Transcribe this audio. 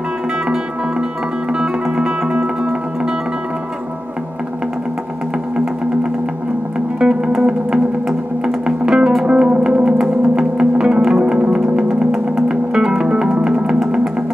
(no speech)